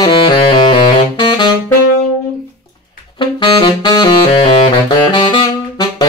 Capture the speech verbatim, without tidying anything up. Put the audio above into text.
(no speech)